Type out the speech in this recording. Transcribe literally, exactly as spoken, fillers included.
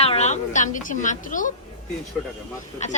আরাম, দাম দিচ্ছে মাত্র তিনশো টাকা মাত্র। আচ্ছা।